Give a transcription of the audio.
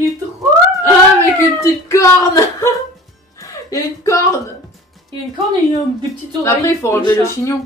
Il est trop. Ah, avec une petite corne. Il y a une corne. Il y a une corne et il y a des petites oreilles. Après, il faut enlever le chignon.